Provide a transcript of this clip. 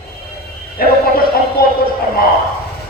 এবং কত সম্পদ, কত সম্মান।